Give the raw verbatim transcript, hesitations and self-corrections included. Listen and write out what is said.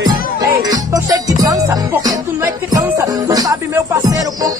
Ei, tô cheio de dança, porque tu não é criança. Tu sabe, meu parceiro, porque